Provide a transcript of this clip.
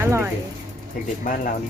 อร่อย เด็กๆบ้านเรานี่